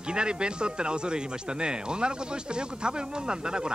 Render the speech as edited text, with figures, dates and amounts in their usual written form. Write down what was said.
きなり弁当ってのは恐れ入りましたね。女の子同士ってよく食べるもんなんだな、こら。